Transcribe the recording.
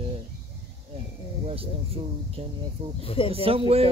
Western food, Kenyan food. Somewhere.